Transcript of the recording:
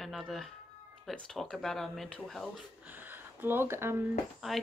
Another let's talk about our mental health vlog. I